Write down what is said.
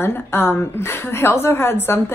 They also had something.